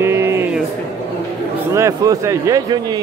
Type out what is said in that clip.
Isso não é força, é jeito, Juninho.